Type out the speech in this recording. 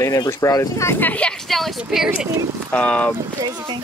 They never sprouted. I accidentally speared it. Crazy thing.